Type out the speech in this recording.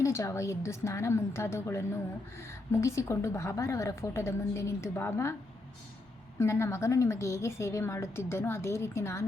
ಜಾವ ಎದ್ದು ಸ್ನಾನ ಮುಂತಾದವುಗಳನ್ನು ಮುಗಿಸಿಕೊಂಡು ಬಾಬಾರವರ ಫೋಟೋದ ಮುಂದೆ ನಿಂತು, ಬಾಬಾ, ನನ್ನ ಮಗನು ನಿಮಗೆ ಹೇಗೆ ಸೇವೆ ಮಾಡುತ್ತಿದ್ದನೋ ಅದೇ ರೀತಿ ನಾನು.